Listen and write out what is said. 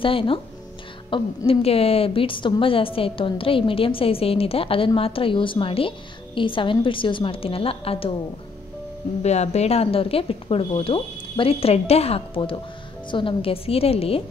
Design ನಿಮಗೆ beads ತುಂಬ ಜಾಸ್ತಿ ಆಯಿತು ಅಂದರೆ ಈ ಮೀಡಿಯಮ್ ಸೈಜ್ ಏನಿದೆ ಅದನ್ನು ಮಾತ್ರ ಯೂಸ್ ಮಾಡಿ. ಈ 7 ಬೀಡ್ಸ್ ಯೂಸ್ ಮಾಡ್ತೀನಲ್ಲ ಅದು ಬೇಡ ಅಂದವ್ರಿಗೆ ಬಿಟ್ಬಿಡ್ಬೋದು, ಬರೀ ಥ್ರೆಡ್ಡೇ ಹಾಕ್ಬೋದು. ಸೊ ನಮಗೆ ಸೀರೆಯಲ್ಲಿ.